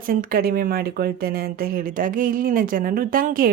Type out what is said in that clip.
ಕಡಿಮೆ ಮಾಡಿಕೊಳ್ತೇನೆ ಅಂತ ಹೇಳಿದಾಗ ಇಲ್ಲಿನ ಜನರು ದಂಗೆ.